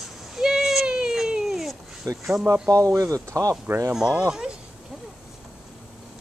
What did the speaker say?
Yay! They come up all the way to the top, Grandma. Come on.